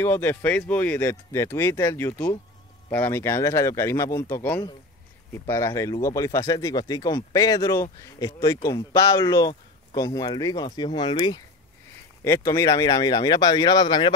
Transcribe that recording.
De Facebook y de Twitter, YouTube, para mi canal de radiocarisma.com y para Relugo Polifacético. Estoy con Pedro, estoy con Pablo, con Juan Luis, conocido Juan Luis. Esto, mira, mira, mira, mira para atrás, mira.